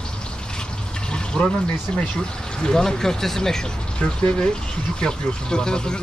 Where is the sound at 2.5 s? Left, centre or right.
Centre.